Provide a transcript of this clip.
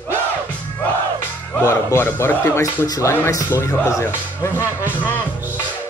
Bora, bora, bora que tem mais punchline, mais flow, hein, rapaziada.